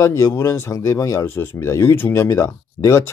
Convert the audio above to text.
여부는 상대방이 알 수 없습니다. 여기 중요합니다. 내가.